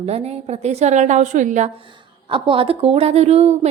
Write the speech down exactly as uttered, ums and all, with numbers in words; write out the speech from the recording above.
തന്നെ പ്രത്യേകിച്ച് കറികളുടെ ആവശ്യമില്ല. അപ്പോൾ അത് കൂടാതെ ഒരു.